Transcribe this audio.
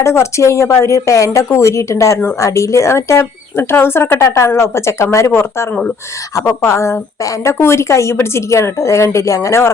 കുറച്ച് കഴിഞ്ഞപ്പോൾ അവർ പാൻറ്റൊക്കെ ഊരിയിട്ടുണ്ടായിരുന്നു. അടിയിൽ മറ്റേ ട്രൗസറൊക്കെ ഇട്ടിട്ടാണല്ലോ ഇപ്പോൾ ചെക്കന്മാർ പുറത്തിറങ്ങുള്ളൂ. അപ്പോൾ പാൻറ്റൊക്കെ ഊരി കൈ പിടിച്ചിരിക്കുകയാണ് കേട്ടോ. അതേ കണ്ടില്ലേ. അങ്ങനെ.